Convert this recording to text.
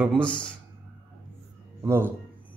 Мынау.